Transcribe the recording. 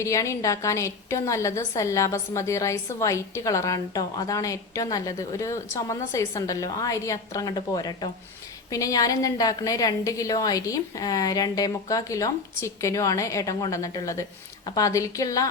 ബിരിയാണി ഉണ്ടാക്കാൻ ഏറ്റവും നല്ലത് സെല്ല ബസ്മതി റൈസ് വൈറ്റ് കളറാണ് കേട്ടോ. അതാണ് ഏറ്റവും നല്ലത്. ഒരു ചുമന്ന സൈസ് ഉണ്ടല്ലോ, ആ അരി അത്ര അങ്ങോട്ട് പോരട്ടോ. പിന്നെ ഞാനിന്ന് ഉണ്ടാക്കുന്നത് 2 കിലോ അരിയും 2.75 കിലോ ചിക്കനുമാണ് ഏട്ടൻ കൊണ്ടുവന്നിട്ടുള്ളത്. അപ്പോൾ അതിലേക്കുള്ള